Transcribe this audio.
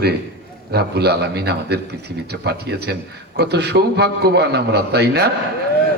রাব্বুল আলামিন আমাদের পৃথিবীতে পাঠিয়েছেন। কত সৌভাগ্যবান আমরা, তাই না?